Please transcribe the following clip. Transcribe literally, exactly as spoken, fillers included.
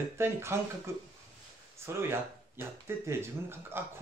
絶対に感覚、それをや、やってて自分の感覚、あ、こ